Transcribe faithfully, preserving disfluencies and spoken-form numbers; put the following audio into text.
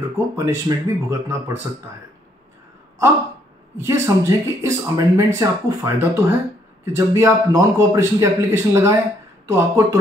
को पनिशमेंट भी भुगतना पड़ सकता है। अब ये समझें कि इस अमेंडमेंट से आपको फ़ायदा तो है कि जब भी आप नॉन कोऑपरेशन की एप्लीकेशन लगाएं तो आपको।